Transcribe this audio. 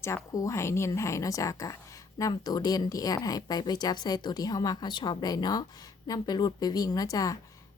จับคู่ให้เน้นให้เนาะจ้ากะนำตัวเด่นที่แอดให้ไปไปจับใส่ตัวที่เฮามักเฮาชอบได้เนาะนำไปรูดไปวิ่งเนาะจ้า